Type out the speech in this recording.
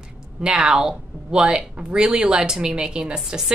Now, what really led to me making this decision